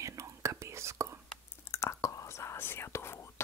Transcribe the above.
E non capisco a cosa sia dovuto.